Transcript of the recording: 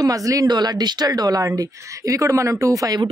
Muslin డోలా, digital డోలా అండి. ఇవి కూడా మనం 25.